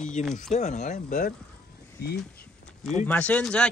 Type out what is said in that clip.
23 ta mana qarang, 1 2 3. Mashinja.